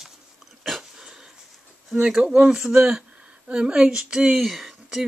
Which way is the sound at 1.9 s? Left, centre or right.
Centre.